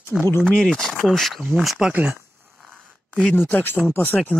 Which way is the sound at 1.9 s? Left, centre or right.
Right.